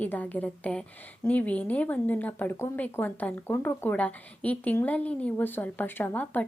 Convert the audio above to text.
ಇದಾಗಿರುತ್ತೆ. ನೀವೇನೇ ಒಂದನ್ನು ಪಡ್ಕೊಬೇಕು ಅಂತ ಅಂದ್ಕೊಂಡ್ರೂ ಕೂಡ ಈ ತಿಂಗಳಲ್ಲಿ ನೀವು ಸ್ವಲ್ಪ ಶ್ರಮ ಪಟ್ಟು.